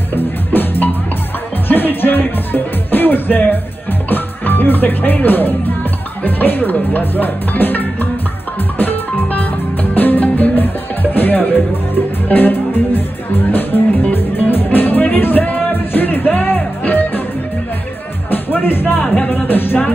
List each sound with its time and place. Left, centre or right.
0.1 s music: left
6.2 s speech: left
8.7 s music: left
18.3 s music: left